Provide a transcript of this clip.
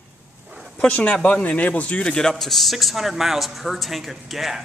Pushing that button enables you to get up to 600 miles per tank of gas.